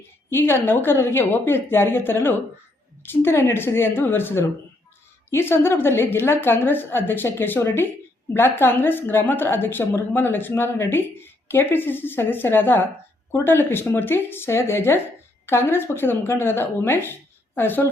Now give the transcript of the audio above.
ಈಗ ನೌಕರರಿಗೆ ಓಪಿಎಸ್ ಜಾರಿಗೆ ತರಲು ಚಿಂತನೆ ನಡೆಸಿದೆ ಎಂದು ವಿವರಿಸಿದರು. ಈ ಸಂದರ್ಭದಲ್ಲಿ ಜಿಲ್ಲಾ ಕಾಂಗ್ರೆಸ್ ಅಧ್ಯಕ್ಷ ಕೇಶವರೆಡ್ಡಿ, ಬ್ಲಾಕ್ ಕಾಂಗ್ರೆಸ್ ಗ್ರಾಮಾಂತರ ಅಧ್ಯಕ್ಷ ಮುರುಗಮಲ್ಲ ಲಕ್ಷ್ಮೀನಾರಾಯಣ ರೆಡ್ಡಿ, ಕೆಪಿಸಿಸಿ ಸದಸ್ಯರಾದ ಕುರುಟಲ ಕೃಷ್ಣಮೂರ್ತಿ, ಸೈಯದ್ ಎಜಾಜ್, ಕಾಂಗ್ರೆಸ್ ಪಕ್ಷದ ಮುಖಂಡರಾದ ಉಮೇಶ್, ರಸೂಲ್.